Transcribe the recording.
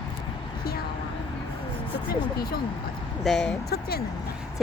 귀여워. 저 친구 비숑인 거죠? 네. 첫째는요?